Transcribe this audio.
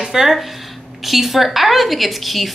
Kiefer. I really think it's Kiefer.